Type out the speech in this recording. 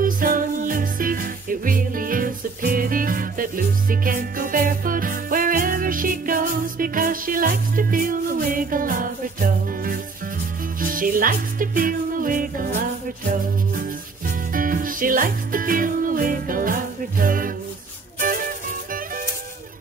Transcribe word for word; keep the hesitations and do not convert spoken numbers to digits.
On Lucy, it really is a pity that Lucy can't go barefoot wherever she goes, because she likes to feel the wiggle of her toes. She likes to feel the wiggle of her toes. She likes to feel the wiggle of her toes.